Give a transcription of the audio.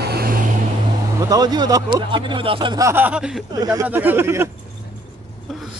बताओ जी बताओ। अभी नहीं बता सकता, कैमरा कर दिया।